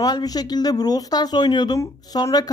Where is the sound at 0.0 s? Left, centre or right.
Left.